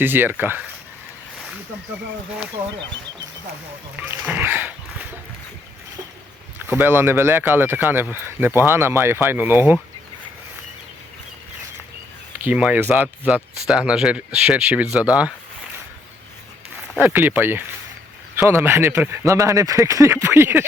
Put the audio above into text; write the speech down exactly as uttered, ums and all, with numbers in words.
Зірка. Вони там казали золотогряна. Да, золотогряна. Кобила невелика, але така не- непогана, має файну ногу. Такий має зад, зад стегна жир, ширші від зада. Е, кліпає. Що на мене, при- на мене прикліпуєш?